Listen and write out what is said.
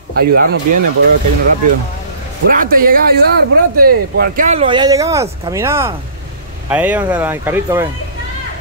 Ayudarnos viene, por ver que hay uno rápido. ¡Apurate, llegá a ayudar, apurate! Parquearlo, ya llegás, caminá. Ahí donde el carrito, ve.